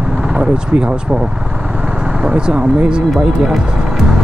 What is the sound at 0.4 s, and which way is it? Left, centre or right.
Speech, centre.